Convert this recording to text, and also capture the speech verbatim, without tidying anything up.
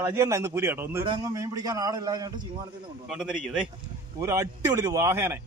അജിയണ്ണ ഇന്ന് പുലി കേട്ടോ, ഒന്ന് ഇവിടെ അങ്ങ് മീൻ പിടിക്കാൻ ആളില്ലാഞ്ഞിട്ട് ചിങ്ങവനത്തിൽ നിന്ന് കൊണ്ടുവന്നു. കൊണ്ടുവന്നിരിക്കുന്നത് ഒരു അടിപൊളി ഒരു വാഹന.